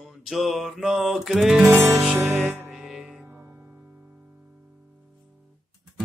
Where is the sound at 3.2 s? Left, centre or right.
Right.